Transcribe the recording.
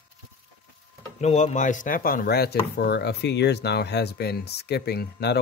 You know what, my Snap-on ratchet for a few years now has been skipping. Not